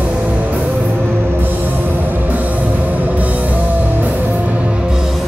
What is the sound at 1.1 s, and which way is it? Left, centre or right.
Music, right.